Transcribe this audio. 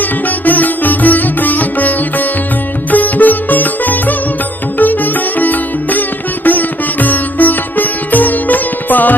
(no speech)